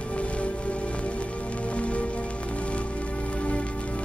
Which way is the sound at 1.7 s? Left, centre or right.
Left.